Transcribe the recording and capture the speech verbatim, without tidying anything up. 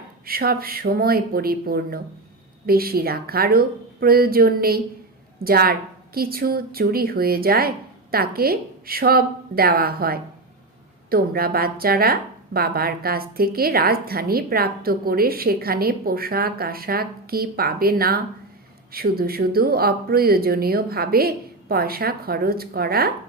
সব সময় পরিপূর্ণ, বেশি রাখারও প্রয়োজন নেই। যার কিছু চুরি হয়ে যায় তাকে সব দেওয়া হয়। তোমরা বাচ্চারা বাবার কাছ থেকে রাজধানী প্রাপ্ত করে সেখানে পোশাক আশাক কি পাবে না? শুধু শুধু অপ্রয়োজনীয়ভাবে পয়সা খরচ করা।